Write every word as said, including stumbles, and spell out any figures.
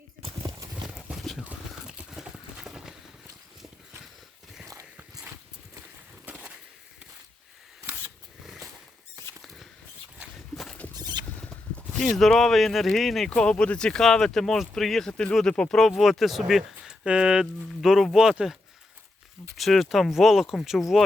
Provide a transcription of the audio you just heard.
Кінь здоровий, енергійний, кого буде цікавити, можуть приїхати люди, попробувати собі е, до роботи, чи там волоком, чи в